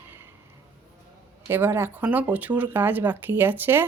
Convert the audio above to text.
এবার এখনও প্রচুর কাজ বাকি আছে।